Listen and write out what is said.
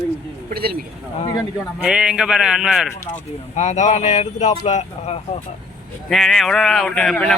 இப்படி திரும்பிக்க. ஏ, எங்க பாருங்க அன்வர். அதான் எடுத்துட்டாப்ல. அண்ணே, ஒரு ஆளா விட்டுங்க பின்ன.